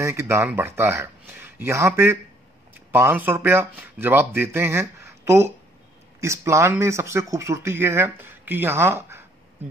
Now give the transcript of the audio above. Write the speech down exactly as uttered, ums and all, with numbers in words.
हैं कि दान बढ़ता है। यहाँ पे पाँच सौ रुपया जब आप देते हैं तो इस प्लान में सबसे खूबसूरती यह है कि यहाँ।